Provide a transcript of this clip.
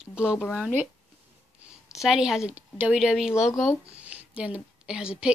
globe around it. Side it has a WWE logo. Then it has a